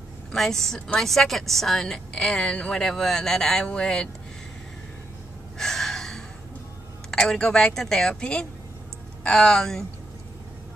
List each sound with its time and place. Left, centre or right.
0.3 s a woman's voice: centre
2.1 s speech: centre
5.6 s gasp: centre
7.1 s a woman's voice: centre